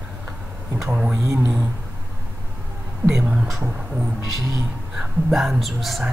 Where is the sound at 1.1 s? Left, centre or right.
Right.